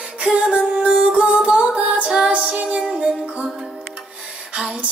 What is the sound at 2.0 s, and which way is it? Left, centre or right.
Music, centre.